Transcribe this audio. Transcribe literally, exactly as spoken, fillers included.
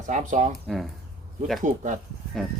สามสอง เออ จุดทูบกัน เออ